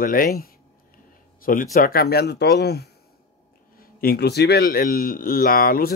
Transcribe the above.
De ley. Solito se va cambiando todo. Inclusive la luz.